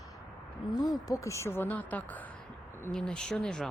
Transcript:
Ну, поки що вона так ні на що не жалується.